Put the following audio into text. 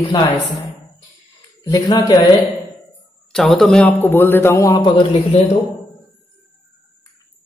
लिखना है इसमें। लिखना क्या है, चाहो तो मैं आपको बोल देता हूं, आप अगर लिख लें तो।